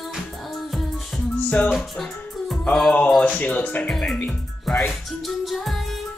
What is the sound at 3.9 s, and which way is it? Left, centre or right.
Speech, centre.